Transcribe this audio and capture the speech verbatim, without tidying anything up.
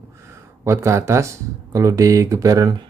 watt ke atas. Kalau digeber.